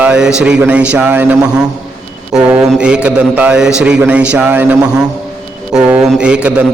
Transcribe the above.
श्री गणेशाय नमः. ॐ एकदंताय श्री गणेशाय नमः. ॐ एकदंत.